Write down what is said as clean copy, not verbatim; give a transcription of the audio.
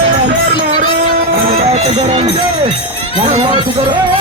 Nyanebawa Tukaram.